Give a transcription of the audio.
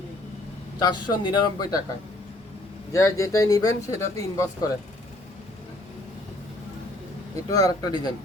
499 টাকায়। যেটাই নেবেন সেটাতে ইনবক্স করেন। এটাও আরেকটা ডিজাইন।